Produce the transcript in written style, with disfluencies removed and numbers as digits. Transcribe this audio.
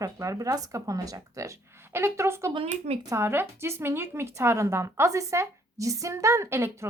Yapraklar biraz kapanacaktır. Elektroskopun yük miktarı cismin yük miktarından az ise cisimden elektron